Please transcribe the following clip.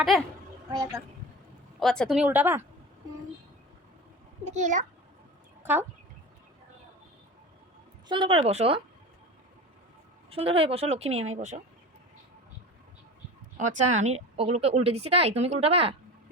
কাটে? ও আচ্ছা, তুমি উল্টাবা? কি হলো? খাও, সুন্দর করে বসো, সুন্দর হয়ে বসো, লক্ষ্মী মেয়ে হয়ে বসো। ও আচ্ছা, আমি ওগুলোকে উল্টে দিচ্ছি, তাই তুমি উল্টাবা?